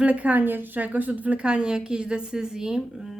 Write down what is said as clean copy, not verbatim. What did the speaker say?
Odwlekanie czegoś, odwlekanie jakiejś decyzji.